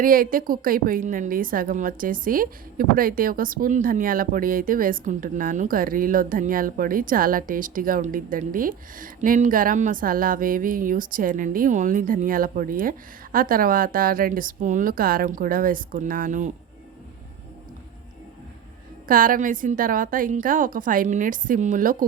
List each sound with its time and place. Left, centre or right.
0.0 s a woman's voice: right
19.0 s a woman's voice: right